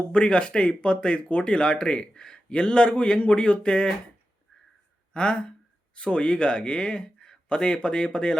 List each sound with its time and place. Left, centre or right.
0.1 s a man's voice: left
1.5 s a man's voice: left
5.1 s a sound: left
6.0 s a man's voice: left